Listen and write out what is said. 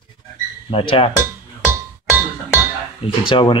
And I tap it. You can tell when